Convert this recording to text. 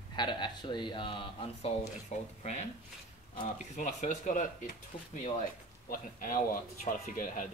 How to actually unfold and fold the pram, because when I first got it, it took me like an hour to try to figure out how to